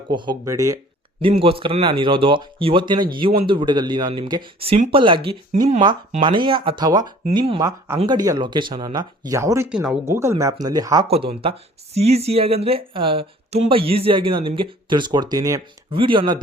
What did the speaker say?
ಹೋಗಬೇಡಿ. ನಿಮಗೋಸ್ಕರ ನಾನಿರೋದು. ಇವತ್ತಿನ ಈ ಒಂದು ವಿಡಿಯೋದಲ್ಲಿ ನಾನು ನಿಮಗೆ ಸಿಂಪಲ್ ಆಗಿ ನಿಮ್ಮ ಮನೆಯ ಅಥವಾ ನಿಮ್ಮ ಅಂಗಡಿಯ ಲೊಕೇಶನನ್ನು ಯಾವ ರೀತಿ ನಾವು ಗೂಗಲ್ ಮ್ಯಾಪ್ನಲ್ಲಿ ಹಾಕೋದು ಅಂತ ಈಸಿಯಾಗಿ, ಅಂದರೆ ತುಂಬ ಈಸಿಯಾಗಿ ನಾನು ನಿಮಗೆ ತಿಳಿಸ್ಕೊಡ್ತೀನಿ. ವಿಡಿಯೋನ.